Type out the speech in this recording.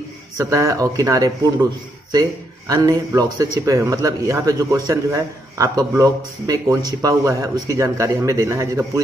सतह और किनारे पूर्ण रूप से अन्य ब्लॉक से छिपे हुए। मतलब यहाँ पे जो क्वेश्चन जो है आपका ब्लॉक्स में कौन छिपा हुआ है उसकी जानकारी हमें देना है, जिसका पूरी।